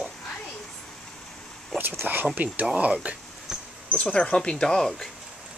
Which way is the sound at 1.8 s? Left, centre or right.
Right.